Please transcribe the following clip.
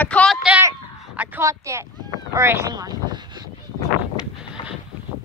I caught that. I caught that. All right, hang on.